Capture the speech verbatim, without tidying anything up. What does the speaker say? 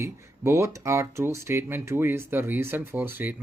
Both are true. Statement two is the reason for statement.